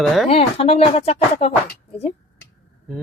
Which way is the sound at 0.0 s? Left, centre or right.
Centre.